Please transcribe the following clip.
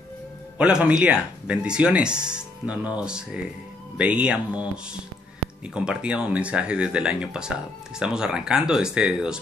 Hola familia, bendiciones. No nos veíamos ni compartíamos mensajes desde el año pasado. Estamos arrancando este.